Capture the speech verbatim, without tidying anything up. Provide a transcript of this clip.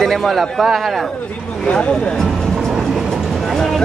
Tenemos a la pájara.